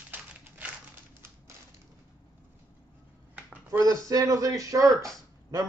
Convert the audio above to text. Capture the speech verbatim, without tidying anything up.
For the San Jose Sharks, number